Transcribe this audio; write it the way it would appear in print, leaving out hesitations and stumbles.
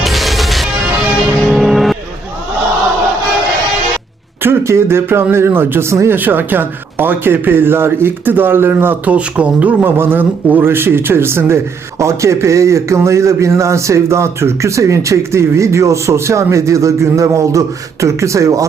Türkiye depremlerin acısını yaşarken AKP'liler iktidarlarına toz kondurmamanın uğraşı içerisinde. AKP'ye yakınlığıyla bilinen Sevda Türküsev'in çektiği video sosyal medyada gündem oldu. Türküsev